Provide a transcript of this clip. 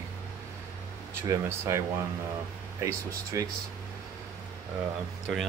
Two MSI, one Asus Strix.